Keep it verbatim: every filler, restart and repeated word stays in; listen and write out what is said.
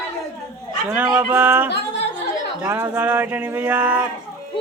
সোনা বাবা, দাঁড়াও দাঁড়াও, এটা নেবে যাক।